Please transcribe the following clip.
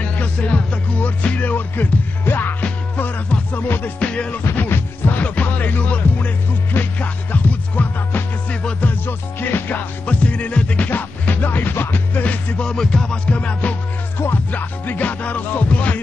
Că se luptă cu oricine, oricând. Fără falsă modestie lo spun. Sau deoparte, nu vă puneți cu clica, dar Hood Squad atacă și vă dă jos chica. Mașinile din cap, naiba, feriți-vă mâncava că mi-aduc squadra, brigada Rosso.